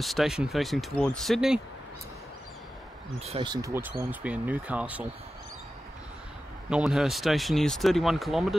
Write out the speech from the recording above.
Station facing towards Sydney and facing towards Hornsby and Newcastle. Normanhurst Station is 31 kilometres